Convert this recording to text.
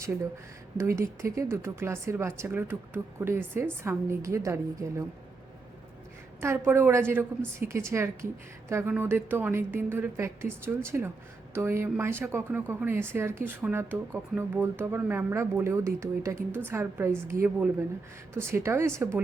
ছিল। দুই দিক থেকে দুটো ক্লাসের বাচ্চাগুলো টুকটুক করে এসে সামনে গিয়ে দাঁড়িয়ে গেল। তারপরে ওরা যেরকম শিখেছে আর কি, তো এখন ওদের তো অনেক দিন ধরে প্র্যাকটিস চলছিল। তো এই মাইশা কখনো কখনো এসে আর কি শোনাতো, কখনো বলতো, আবার ম্যামরা বলেও দিত এটা কিন্তু সারপ্রাইজ, গিয়ে বলবে না, তো সেটাও এসে বলে।